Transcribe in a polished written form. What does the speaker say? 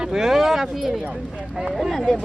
เออ พี่นี่